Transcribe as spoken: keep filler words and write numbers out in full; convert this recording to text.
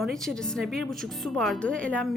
İçerisine bir buçuk su bardağı elenmiş